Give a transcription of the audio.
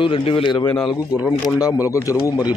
2024 Gurramkonda, Molakala Cheruvu మరియు.